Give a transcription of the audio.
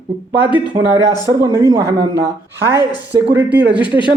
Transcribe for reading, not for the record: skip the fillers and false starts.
उत्पादित होणाऱ्या सर्व नवीन वाहनांना हाय सेक्युरिटी रजिस्ट्रेशन.